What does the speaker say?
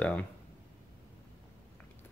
So.